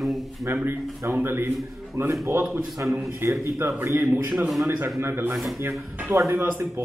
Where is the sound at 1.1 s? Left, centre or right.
Right.